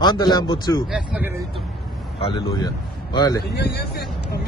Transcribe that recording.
On the Lambo too. Aleluya. Órale.